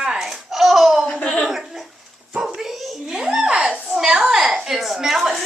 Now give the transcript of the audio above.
Oh, for me? Yes, smell it. And smell it.